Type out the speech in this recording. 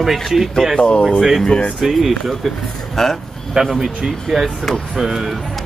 Mit GPS, wo man sieht, wo es war, oder? Hä? Dann noch mit GPS drauf.